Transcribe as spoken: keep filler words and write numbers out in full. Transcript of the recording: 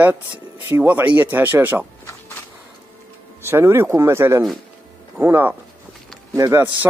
في وضعية هشاشة. سنريكم مثلا هنا نبات.